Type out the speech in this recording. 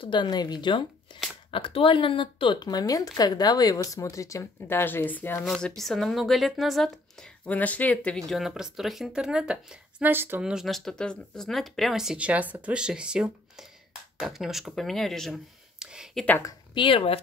Данное видео актуально на тот момент, когда вы его смотрите. Даже если оно записано много лет назад, вы нашли это видео на просторах интернета, значит, вам нужно что-то знать прямо сейчас от высших сил. Так, немножко поменяю режим. Итак, первое,